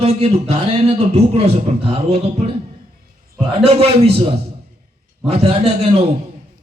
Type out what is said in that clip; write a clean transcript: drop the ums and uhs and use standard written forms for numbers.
કીધું ધારે એને તો ઢુકડો છે, પણ ધારવો તો પડે. પણ અડગ હોય વિશ્વાસ માથે, અડગ એનો.